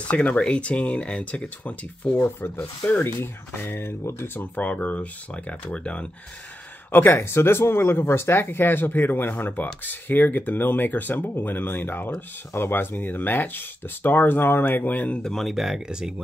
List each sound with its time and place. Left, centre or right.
0.1 s speech: centre; by 4.3 s left
4.4 s speech: left
6.9 s speech: left
15.2 s speech: centre